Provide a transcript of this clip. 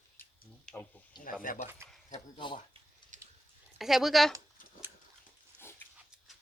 ต้อง แซ่บบ่แซ่บคือเก่าบ่ แซ่บคือเก่า